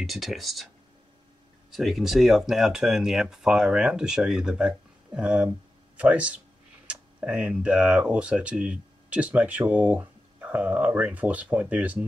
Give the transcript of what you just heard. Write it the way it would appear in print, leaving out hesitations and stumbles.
To test. So you can see I've now turned the amplifier around to show you the back face, and also to just make sure I reinforce the point, there is